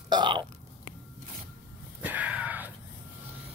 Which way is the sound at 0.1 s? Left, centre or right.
Centre.